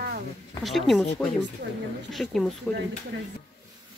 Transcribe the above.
Пошли к нему сходим. Пошли к нему сходим.